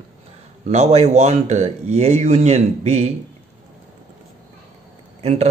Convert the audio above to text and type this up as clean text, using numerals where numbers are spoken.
Now I want A union B.